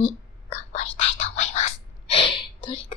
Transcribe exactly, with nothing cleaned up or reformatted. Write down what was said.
に頑張りたいと思います。どれく